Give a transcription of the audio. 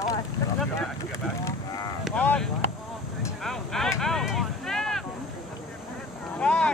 On. Out, out, out.